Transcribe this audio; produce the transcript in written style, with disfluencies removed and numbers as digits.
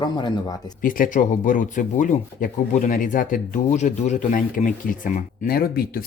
Промаринуватись. Після чого беру цибулю, яку буду нарізати дуже-дуже тоненькими кільцями. Не робіть.